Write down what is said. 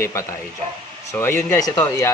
Pa tayo dyan. So, ayun guys, ito,